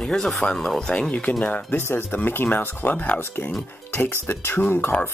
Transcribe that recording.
Here's a fun little thing. You can, this says the Mickey Mouse Clubhouse Gang takes the Tooncar